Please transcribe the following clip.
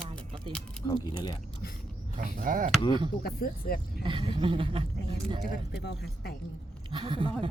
เขากินได้เลย เข้าตา กูกับเสือกเสือก อะไรเงี้ยจะไปเบาหาแตกเนี่ย